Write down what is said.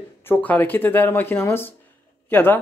Çok hareket eder makinamız ya da.